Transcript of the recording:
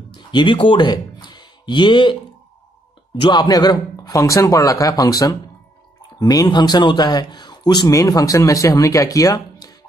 ये भी कोड है। ये जो आपने अगर फंक्शन पढ़ रखा है, function main function होता है, उस मेन फंक्शन में से हमने क्या किया?